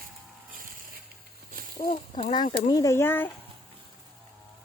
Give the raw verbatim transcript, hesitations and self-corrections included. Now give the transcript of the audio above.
โอ้ข้างล่างก็มีได้ยาย